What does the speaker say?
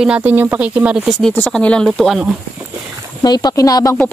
Natin yung pakikimarites dito sa kanilang lutuan. Oh. May pakinabang po.